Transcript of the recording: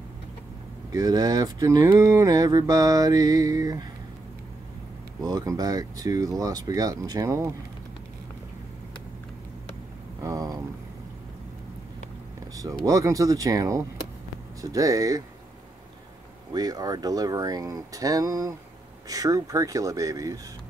Good afternoon, everybody. Welcome back to the Lost Begotten channel. So welcome to the channel. Today we are delivering 10 true Percula babies.